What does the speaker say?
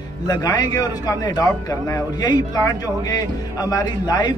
लगाएंगे और उसको हमने अडॉप्ट करना है। और यही प्लांट जो होंगे हमारी लाइफ।